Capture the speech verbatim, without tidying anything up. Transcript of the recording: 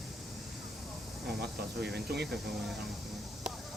어, 맞다. 저기 왼쪽 밑에 보고 있는 사람 같네.